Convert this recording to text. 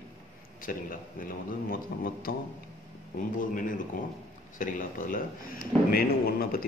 சரிங்களா? இதில் வந்து மொத்தம் 9 மெனு இருக்கும். சரிங்களா? அப்போ அதில் மெனு 1 பற்றி.